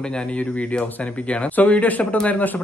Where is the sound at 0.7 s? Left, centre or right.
Left.